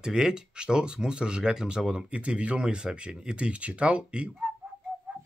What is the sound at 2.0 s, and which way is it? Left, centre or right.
Speech, right.